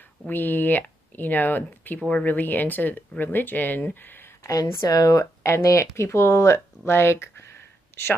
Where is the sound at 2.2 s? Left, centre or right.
Left.